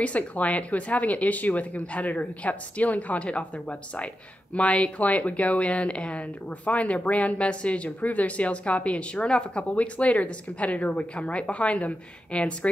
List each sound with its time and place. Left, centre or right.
0.0 s speech: left